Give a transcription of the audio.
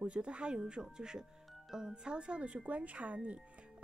我觉得他有一种就是，悄悄的去观察你。